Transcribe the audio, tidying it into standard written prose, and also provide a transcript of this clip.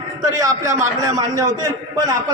तरी आपल्या मागण्या मान्य होतील. पण आपण.